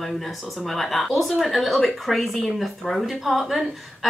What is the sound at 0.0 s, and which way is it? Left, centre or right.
Speech, centre.